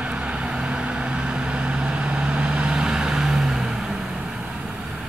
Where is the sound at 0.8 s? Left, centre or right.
Centre.